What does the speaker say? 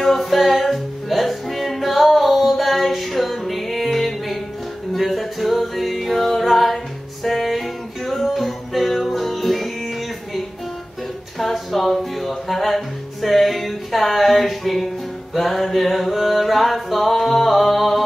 Your face lets me know that you need me. There's a tears in your eye saying you never leave me. The touch of your hand say you catch me whenever I fall.